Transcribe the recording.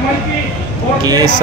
कि।